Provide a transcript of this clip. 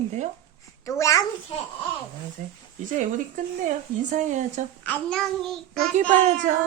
인데요? 노란색. 노란색. 이제 우리 끝내요. 인사해야죠. 안녕히 여기 봐야죠.